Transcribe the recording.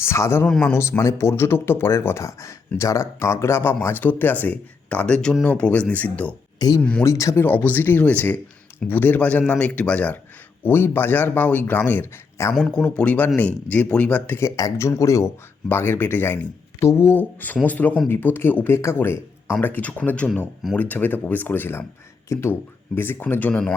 সাধারণ মানুষ মানে পর্যটক তো পরের কথা, যারা কাঁকড়া বা মাছ ধরতে আসে তাদের জন্যও প্রবেশ নিষিদ্ধ। এই মরিচঝাঁপির অপোজিটেই রয়েছে বুধের বাজার নামে একটি বাজার। ওই বাজার বা ওই গ্রামের এমন কোনো পরিবার নেই যে পরিবার থেকে একজন করেও বাঘের পেটে যায়নি। তবুও সমস্ত রকম বিপদকে উপেক্ষা করে আমরা কিছুক্ষণের জন্য মরিচঝাঁপিতে প্রবেশ করেছিলাম, কিন্তু বেশিক্ষণের জন্য নয়।